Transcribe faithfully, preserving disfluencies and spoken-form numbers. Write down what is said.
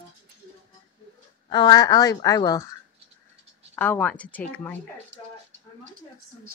If you don't want to. Oh, I, I, I will. I'll want to take mine. I think I've got, I might have some.